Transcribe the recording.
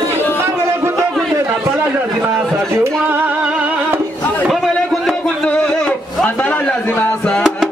Mabele kundo kundo na pala jazi masa juwa. Mabele kundo kundo, andala jazi masa.